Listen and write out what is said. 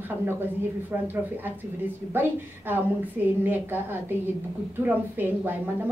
Xam na ko si yëfi philanthropy activities yu bari mu ngi see nekk, te it bu ko turam feeñ, waaye man dama.